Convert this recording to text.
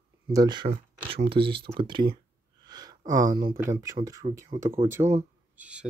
Дальше почему-то здесь только три. А, ну понятно, почему три руки. Вот такого тела. Здесь.